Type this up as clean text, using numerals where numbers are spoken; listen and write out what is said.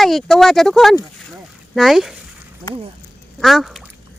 อีกตัวจ้ะทุกคน ไหน เอา